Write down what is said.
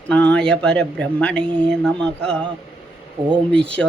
കൃഷ്ണായ പരബ്രഹ്മണേ നമഃ. ഓം.